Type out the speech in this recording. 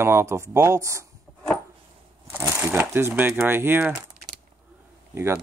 Amount of bolts. You got this bag right here. You got